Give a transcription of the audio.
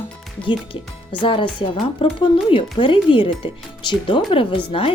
Дітки, зараз я вам пропоную перевірити, чи добре ви знаєте.